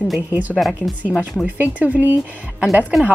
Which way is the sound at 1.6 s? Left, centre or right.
Centre.